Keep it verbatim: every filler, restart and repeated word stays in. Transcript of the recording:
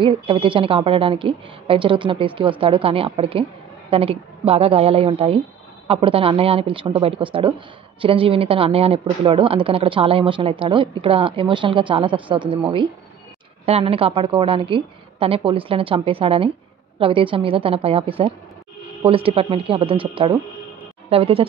రవితేజని కాపాడడానికి ఫైట్ జరుగుతున్న ప్లేస్కి వస్తాడు. కానీ అప్పటికే తనకి బాగా గాయాలై ఉంటాయి. అప్పుడు తను అన్నయ్య అని పిలుచుకుంటూ బయటకు వస్తాడు. చిరంజీవిని తను అన్నయ్య అని ఎప్పుడు పిలవడు. అందుకని అక్కడ చాలా ఎమోషనల్ అవుతాడు. ఇక్కడ ఎమోషనల్గా చాలా సక్సెస్ అవుతుంది మూవీ. తన అన్నని కాపాడుకోవడానికి తనే పోలీసులను చంపేశాడని రవితేజ మీద తన పై ఆఫీసర్ పోలీస్ డిపార్ట్మెంట్కి అబద్ధం చెప్తాడు. రవితేజ.